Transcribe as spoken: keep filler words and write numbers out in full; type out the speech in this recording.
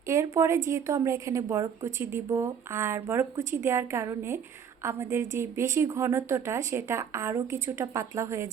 এরপরে যেহেতু আমরা এখানে বরফ কুচি দিব, আর বরফ কুচি দেওয়ার কারণে আমাদের যে বেশি ঘনত্বটা সেটা আরও কিছুটা পাতলা হয়ে।